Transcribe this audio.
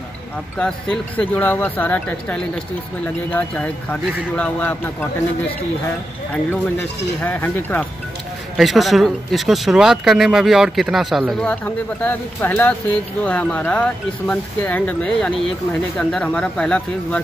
आपका सिल्क से जुड़ा हुआ सारा टेक्सटाइल इंडस्ट्री इसमें लगेगा, चाहे खादी से जुड़ा हुआ अपना कॉटन इंडस्ट्री है, हैंडलूम इंडस्ट्री है, हैंडीक्राफ्ट। इसको शुरुआत करने में अभी और कितना साल लगेगा? शुरुआत हमने बताया अभी पहला फेज जो है हमारा इस मंथ के एंड में, यानी एक महीने के अंदर हमारा पहला फेज वर्क।